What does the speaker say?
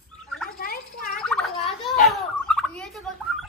अरे भाई इसको आगे भगा दो, ये तो।